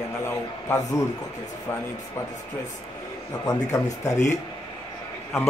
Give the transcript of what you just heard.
Angalau pazuri kwa kiasi fulani, tusipate stress ya kuandika mistari.